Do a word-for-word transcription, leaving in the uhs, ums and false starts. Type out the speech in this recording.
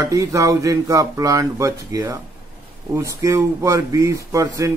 Thirty thousand का plant बच गया, उसके ऊपर बीस परसेंट।